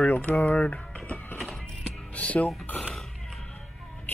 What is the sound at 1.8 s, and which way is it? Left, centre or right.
Music, left.